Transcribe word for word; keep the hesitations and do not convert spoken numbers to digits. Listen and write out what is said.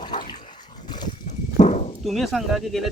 तुम्ही सांगा की गेल्या.